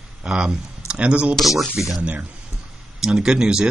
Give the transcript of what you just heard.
And there's a little bit of work to be done there. And the good news